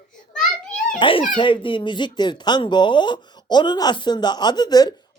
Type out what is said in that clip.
En sevdiği müziktir tango. Onun aslında adıdır.